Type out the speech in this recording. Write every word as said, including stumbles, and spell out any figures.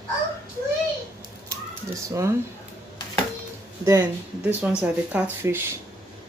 This one. Then these ones are the catfish.